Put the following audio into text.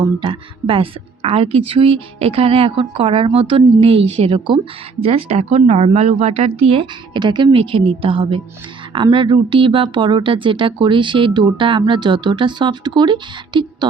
ব্যাস, আর কিছুই এখানে এখন করার মতো নেই সেরকম। জাস্ট এখন নর্মাল ওয়াটার দিয়ে এটাকে মেখে নিতে হবে। আমরা রুটি বা পরোটা যেটা করি সেই ডোটা আমরা যতটা সফট করি ঠিক।